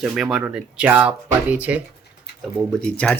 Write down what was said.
છે, મહેમાનોને ચા આપવાની છે, તો બહુ બધી.